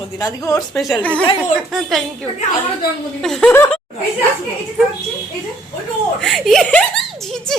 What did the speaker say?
আজকে ওর স্পেশাল, তাই ওর। Thank you. আমার জন্মদিন। এই যে আজকে, এই যে খাচ্ছি, এই যে। ওইটা ওর। জিজে।